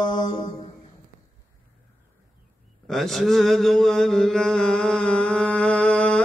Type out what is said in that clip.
أشهد أن لا.